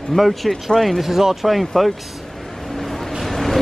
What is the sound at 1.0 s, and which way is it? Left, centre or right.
Speech, centre.